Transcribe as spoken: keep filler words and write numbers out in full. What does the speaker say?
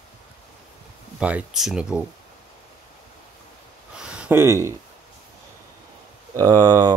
By Tinubu. Hey. Uh,